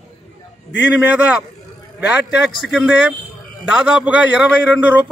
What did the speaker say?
దీని మీద VAT tax కిందే దాదాపుగా 22 రూపాయలు.